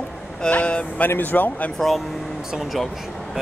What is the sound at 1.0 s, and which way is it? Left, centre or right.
Speech, left.